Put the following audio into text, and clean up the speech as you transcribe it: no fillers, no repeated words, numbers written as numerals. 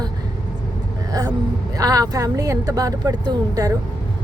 ఆ ఫ్యామిలీ ఎంత బాధపడుతూ ఉంటారో.